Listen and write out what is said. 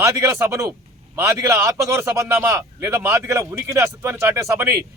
మాదిగల సభను మాదిగల ఆత్మగౌరవ సభ అందామా లేదా మాదిగల ఉనికిని అస్తిత్వాన్ని చాటే సభని